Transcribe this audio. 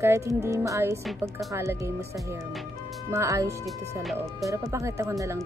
Kahit hindi maayos yung pagkakalagay mo sa hair mo, maayos dito sa loob. Pero papakita ko na lang.